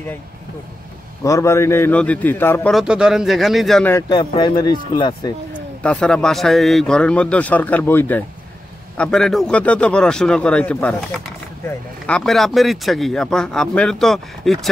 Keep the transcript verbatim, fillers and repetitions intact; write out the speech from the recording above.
ঘর বাড়ি নেই নদীতে। তারপরেও তো ধরেন যেখানেই যান একটা প্রাইমারি স্কুল আছে, তাছাড়া বাসায় এই ঘরের মধ্যেও সরকার বই দেয়। আপনার নৌকাতেও তো পড়াশোনা করাইতে পারে। আপনার আপনার ইচ্ছা কি আপা? আপনার তো ইচ্ছা।